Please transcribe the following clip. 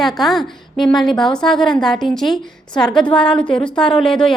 మిమ్మల్ని భవసాగరం దాటించి స్వర్గద్వారాలు తెరుస్తారో లేదో.